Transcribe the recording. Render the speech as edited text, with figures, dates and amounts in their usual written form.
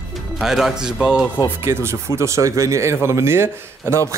Hij raakte zijn bal gewoon verkeerd op zijn voet of zo. Ik weet niet, een of andere manier. En dan op een